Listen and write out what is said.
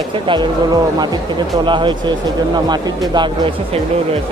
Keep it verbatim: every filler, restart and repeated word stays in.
গাজরগুলো মাটির থেকে তোলা হয়েছে, সেই জন্য মাটির যে দাগ রয়েছে সেগুলোও রয়েছে।